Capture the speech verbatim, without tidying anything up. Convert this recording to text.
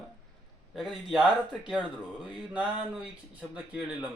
ಯಾಕಂದರೆ ಇದು ಯಾರ ಹತ್ರ ಕೇಳಿದ್ರು ಈಗ ನಾನು ಈ ಶಬ್ದ ಕೇಳಿಲ್ಲ.